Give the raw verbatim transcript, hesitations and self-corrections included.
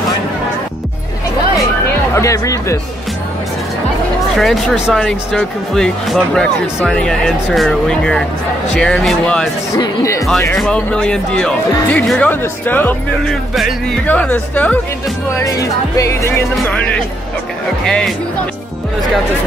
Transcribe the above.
Okay, read this. Transfer signing Stoke complete. Club record signing at Inter winger Jeremy Lutz on twelve million deal. Dude, you're going to Stoke? twelve million, baby. You're going to Stoke? In the money, bathing in the money. Okay, okay. Just got this.